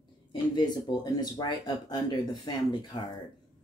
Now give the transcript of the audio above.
Invisible, and it's right up under the family card.